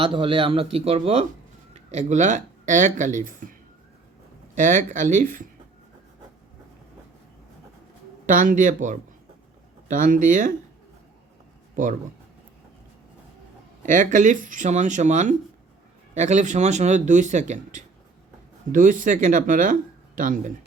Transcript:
হলে আমরা কি করব? এগুলা এক আলিফ, এক আলিফ টান দিয়ে পড়ব, টান দিয়ে পড়ব। এক আলিফ সমান সমান, এক আলিফ সমান সমান 2 সেকেন্ড, 2 সেকেন্ড আপনারা টানবেন।